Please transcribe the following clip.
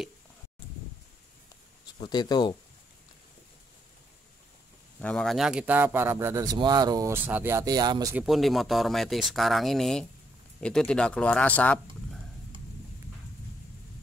Seperti itu. Nah, makanya kita para brother semua harus hati-hati ya, meskipun di motor matic sekarang ini itu tidak keluar asap.